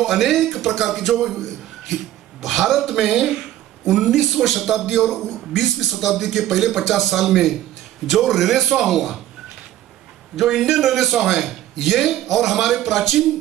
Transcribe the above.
अनेक प्रकार की जो भारत में 19वीं शताब्दी और 20वीं शताब्दी के पहले 50 साल में जो रेनेसां हुआ, जो इंडियन रेनेसां है, ये और हमारे प्राचीन।